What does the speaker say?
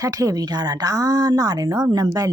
ထပ်ထည့်ပေးထားတာတအားလှတယ်နော်နံပါတ်။